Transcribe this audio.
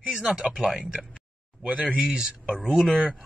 He's not applying them. Whether he's a ruler